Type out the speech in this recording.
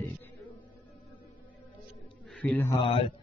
फिलहाल।